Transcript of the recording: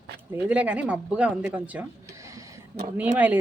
లేదులే కానీ మబ్బుగా ఉంది కొంచెం. Neem oil.